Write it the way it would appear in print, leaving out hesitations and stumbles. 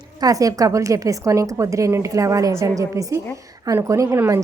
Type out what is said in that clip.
కాసేపు కబుర్లు చెప్పేసుకొని ఇంకా పొద్దున ఎన్నింటికి లేవాలి ఏంటని చెప్పేసి అనుకొని ఇంక.